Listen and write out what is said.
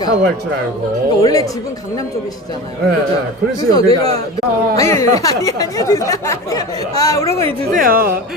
타고 갈 줄 알고. 그러니까 원래 집은 강남 쪽이시잖아요. 네, 그죠? 그래서 여기 내가 아니, 드세요. 아니요. 아, 오라버니 드세요.